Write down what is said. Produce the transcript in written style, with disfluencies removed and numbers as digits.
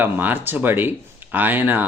మార్చబడి ఆయన.